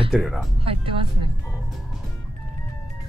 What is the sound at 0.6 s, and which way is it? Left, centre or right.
Speech, centre.